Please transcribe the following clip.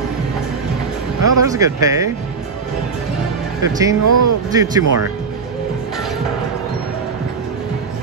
Oh, there's a good pay. 15, we'll do two more.